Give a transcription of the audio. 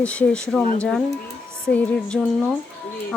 শেষ রমজান সেহরির জন্য।